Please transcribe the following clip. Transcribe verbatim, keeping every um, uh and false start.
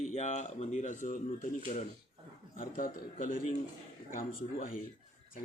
या मंदिराचं नूतनीकरण अर्थात कलरिंग काम सुरू आहे.